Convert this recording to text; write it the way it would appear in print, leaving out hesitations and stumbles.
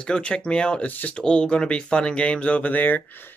Go check me out. It's just all going to be fun and games over there.